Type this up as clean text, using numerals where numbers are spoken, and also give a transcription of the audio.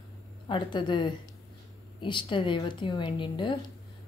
அடுத்தது இஷ்ட தெய்வத்தையும் வேண்டிண்டு.